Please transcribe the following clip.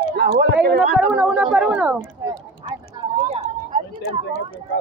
Ey, uno por uno, uno por uno.